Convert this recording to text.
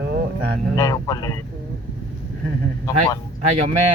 สาธุ ได้ทุกคนเลย ให้โยมแม่